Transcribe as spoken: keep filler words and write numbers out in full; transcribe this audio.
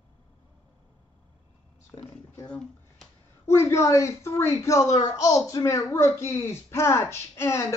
Sven Andrighetto. We've got a three-color Ultimate Rookies patch and